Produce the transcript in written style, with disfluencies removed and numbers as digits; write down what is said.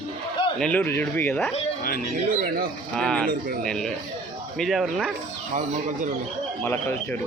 నెల్లూరు జోడిపి కదా? నెల్లూరు. నెల్లూరు. మీది ఎవరన్నా? మొలకల చెరువు.